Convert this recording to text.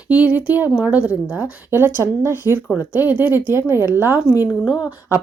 ಈ ರೀತಿಯಾಗಿ ಮಾಡೋದ್ರಿಂದ ಎಲ್ಲ ಚೆನ್ನಾಗಿ ಹೀರ್ಕೊಳ್ಳುತ್ತೆ. ಇದೇ ರೀತಿಯಾಗಿ ನಾನು ಎಲ್ಲ ಮೀನಿಗೂ.